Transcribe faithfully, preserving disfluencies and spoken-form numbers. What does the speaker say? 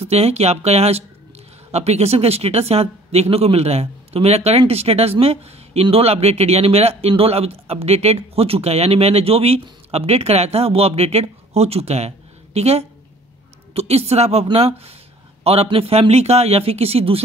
सकते हैं कि आपका यहाँ एप्लीकेशन का स्टेटस यहाँ देखने को मिल रहा है। तो मेरा करंट स्टेटस में इनरोल अपडेटेड, यानी मेरा इनरोल अपडेटेड हो चुका है, यानी मैंने जो भी अपडेट कराया था वो अपडेटेड हो चुका है। ठीक है, तो इस तरह आप अपना और अपने फैमिली का या फिर किसी दूसरे।